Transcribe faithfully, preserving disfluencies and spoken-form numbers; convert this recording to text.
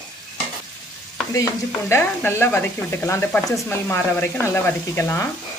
இந்த இஞ்சி பூண்டை நல்லா வதக்கி விட்டுக்கலாம். அந்த பச்சை ஸ்மெல் மாறுற வரைக்கும் நல்லா வதக்கிக்கலாம்.